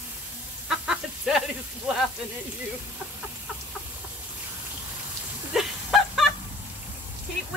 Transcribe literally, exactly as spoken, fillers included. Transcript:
Daddy's laughing at you. Keep